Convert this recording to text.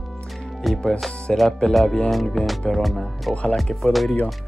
Y pues será pelea bien, bien perrona. Ojalá que puedo ir yo.